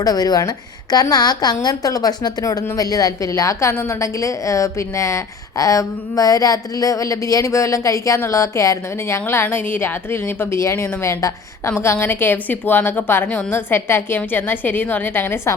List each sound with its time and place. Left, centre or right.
0.0 s a woman's voice: left